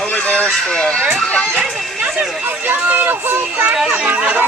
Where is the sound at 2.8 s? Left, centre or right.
Right.